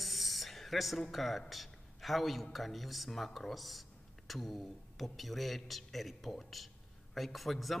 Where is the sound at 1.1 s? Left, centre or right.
Centre.